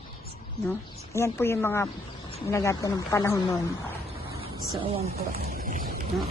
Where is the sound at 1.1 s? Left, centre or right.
Centre.